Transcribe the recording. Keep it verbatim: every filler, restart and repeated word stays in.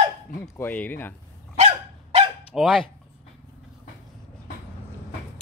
กลัวเองนี่นะ โอ้ย